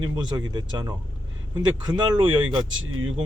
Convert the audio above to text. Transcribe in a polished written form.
분석이 됐잖아. 근데 그날로 여기가 유공.